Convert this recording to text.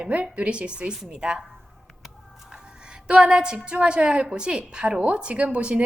누리실 수 있습니다. 또 하나 집중하셔야 할 곳이 바로 지금 보시는